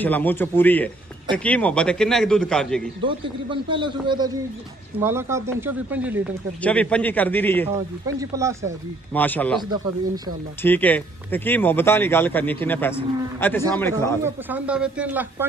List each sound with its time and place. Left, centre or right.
0.0 s a man's voice: centre
3.0 s speech: right
6.6 s speech: centre
7.7 s speech: centre
9.1 s speech: centre
9.6 s speech: centre
10.6 s speech: centre
14.2 s speech: centre